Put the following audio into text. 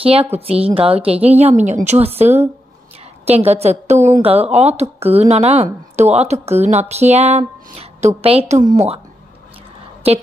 Thiab kuv txiv nkawd ces yeej yog me nyuam ntsuag xwb. Ces nkawd txawm tu nkawd ob tug kwv no na, tu ob tug kwv no thiab tu peb tug muam. Ces